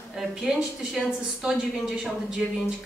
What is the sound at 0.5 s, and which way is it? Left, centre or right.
A woman's voice, centre.